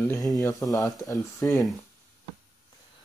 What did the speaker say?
اللي هي طلعت 2000.